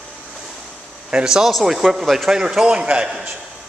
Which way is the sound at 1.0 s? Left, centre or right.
Centre.